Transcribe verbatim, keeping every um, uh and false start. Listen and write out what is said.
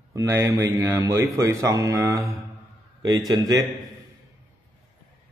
Hôm nay mình mới phơi xong cây chân rết.